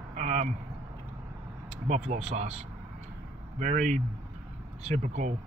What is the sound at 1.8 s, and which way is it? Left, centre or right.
Speech, right.